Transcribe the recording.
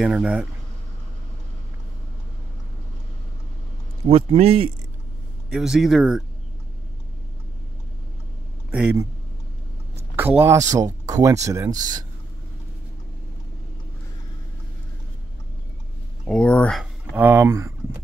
Internet. With me, it was either a colossal coincidence or